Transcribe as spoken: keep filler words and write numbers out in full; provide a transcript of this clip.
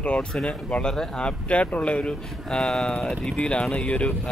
റോഡ്സിന് വളരെ ആപ്റ്റായിട്ടുള്ള ഒരു രീതിയിലാണ് ഈ ഒരു.